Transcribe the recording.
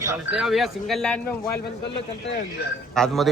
चलते हैं भैया, सिंगल लाइन में मोबाइल बंद कर लो, चलते हैं। आतमध्ये.